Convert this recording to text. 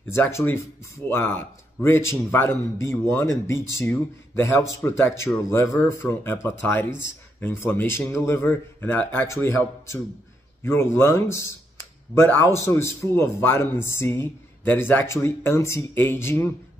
It's actually rich in vitamin B1 and B2 that helps protect your liver from hepatitis and inflammation in the liver, and that actually help to your lungs, but also is full of vitamin C that is actually anti-aging.